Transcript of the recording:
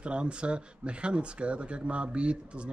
Stránce mechanické, tak jak má být, to znamená.